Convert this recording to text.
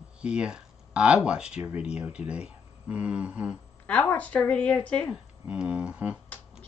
Yeah, I watched your video today. Mm-hmm. I watched her video too. Mm-hmm.